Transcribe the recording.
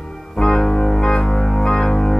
(no speech)